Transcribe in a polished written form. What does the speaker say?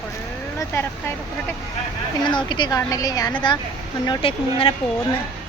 Full തിരക്കായത് കൊണ്ടിട്ട് പിന്നെ നോക്കിയിട്ട് കാണുന്നില്ല. ഞാനിതാ മുന്നോട്ടേക്ക് ഇങ്ങനെ പോകുന്നു.